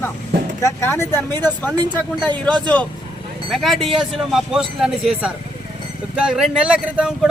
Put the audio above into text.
కానీ దాని మీద స్పందించకుండా ఈరోజు మెగా డిఎస్సిలో మా పోస్టులన్నీ చేశారు. 2 నెలల క్రితం కూడా.